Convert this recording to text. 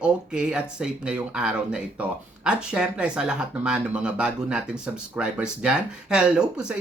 Okay at safe ngayong araw na ito. At syempre sa lahat naman ng mga bago nating subscribers dyan, hello po sa